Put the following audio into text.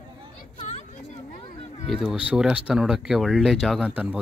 ಇದು ಸೂರ್ಯಾಸ್ತ ನೋಡೋಕ್ಕೆ ಒಳ್ಳೆ ಜಾಗ ಅಂತ ಅನ್ಬೋದು.